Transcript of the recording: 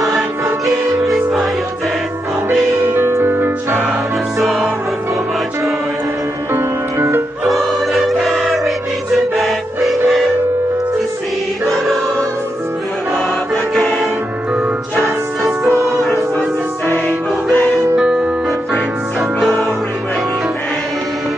Forgiveness by your death for me, child of sorrow for my joy. Oh, that carried me to Bethlehem, to see the Lord for love again. Just as poor as was the stable then, the Prince of Glory when he came.